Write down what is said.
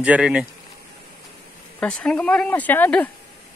Ini. Perasaan kemarin masih ada.